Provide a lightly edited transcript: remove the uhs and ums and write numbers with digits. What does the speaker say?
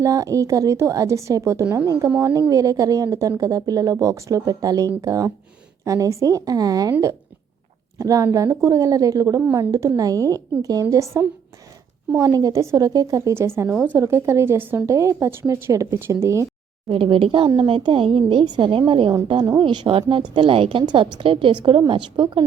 ఇలా ఈ కర్రీతో అడ్జస్ట్ అయిపోతున్నాం. ఇంకా మార్నింగ్ వేరే కర్రీ వండుతాను కదా, పిల్లల బాక్స్లో పెట్టాలి ఇంకా అనేసి. అండ్ రాను రాను కూరగాయల రేట్లు కూడా మండుతున్నాయి, ఇంకేం చేస్తాం. మార్నింగ్ అయితే సొరకాయ కర్రీ చేశాను. సొరకాయ కర్రీ చేస్తుంటే పచ్చిమిర్చి ఏడిపించింది. వేడివేడిగా అన్నం అయితే అయ్యింది. సరే మరి ఉంటాను. ఈ షార్ట్ నచ్చితే like and subscribe చేసుకోవడం మర్చిపోకండి.